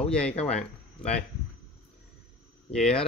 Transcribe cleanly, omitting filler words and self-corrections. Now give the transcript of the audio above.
Giây các bạn. Đây. Vậy ở.